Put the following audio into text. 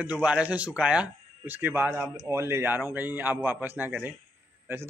दोबारा से सुखाया, उसके बाद अब और ले जा रहा हूँ, कहीं आप वापस ना करें। वैसे।